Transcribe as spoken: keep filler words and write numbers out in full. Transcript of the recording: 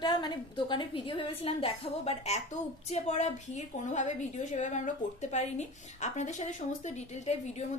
মানে দোকানের ভিডিও ভেবেছিলাম দেখাবো, বাট এত উপচে পড়া ভিড়, কোনোভাবে ভিডিও সেভাবে আমরা করতে পারিনি। আপনাদের সাথে সমস্ত ডিটেলটাই ভিডিওর মধ্যে।